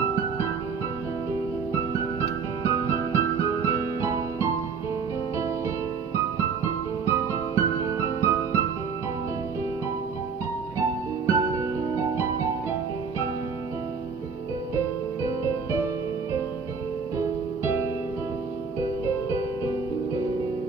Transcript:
(no speech)